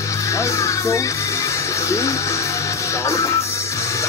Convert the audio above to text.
Alright, so it's all about.